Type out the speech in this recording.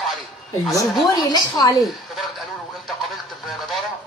عليه. أيوة. شهور يلحوا عليه. لدرجة قالوا له انت قابلت بجداره.